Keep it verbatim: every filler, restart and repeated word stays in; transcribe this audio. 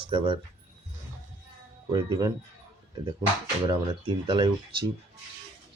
Subscriber করে দিবেন। দেখুন, এবার আমরা তিনতলায় উঠছি।